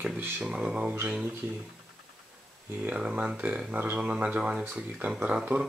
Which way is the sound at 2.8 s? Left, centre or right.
Centre.